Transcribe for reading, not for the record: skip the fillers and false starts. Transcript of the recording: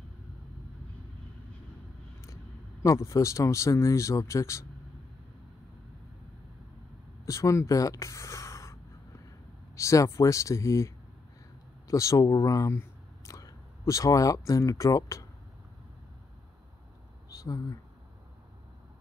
Not the first time I've seen these objects. There's one about southwest of here. I saw was high up, then it dropped. So.